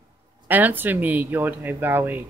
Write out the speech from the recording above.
Answer me, Yod-Heh-Vav-Heh.